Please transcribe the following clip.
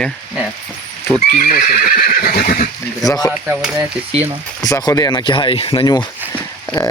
Ні. Тут кінь мусить бути. Дрова треба возити, сіно. Заходи, накигай на ню.